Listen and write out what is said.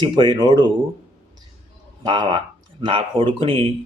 పోయినోడు మామ, నా కొడుకుని.